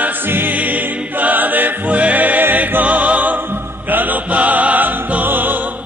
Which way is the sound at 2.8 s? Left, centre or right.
Right.